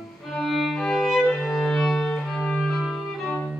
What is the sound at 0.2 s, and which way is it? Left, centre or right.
Music, centre.